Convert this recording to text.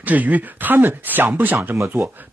至于他们想不想这么做，